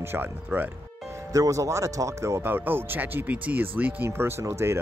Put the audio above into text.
Screenshot in the thread. There was a lot of talk though about, oh, ChatGPT is leaking personal data.